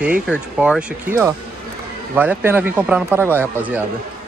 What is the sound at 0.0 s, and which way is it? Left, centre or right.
Speech, centre.